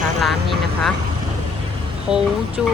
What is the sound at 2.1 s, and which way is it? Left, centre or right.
Speech, centre.